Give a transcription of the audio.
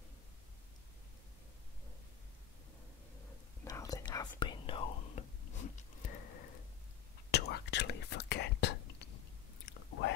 Now they have been known to actually forget where.